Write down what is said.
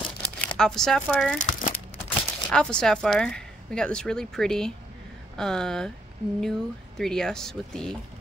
Alpha Sapphire. Alpha Sapphire. We got this really pretty new 3DS with the